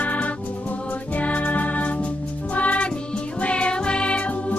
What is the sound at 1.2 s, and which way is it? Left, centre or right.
Music, left.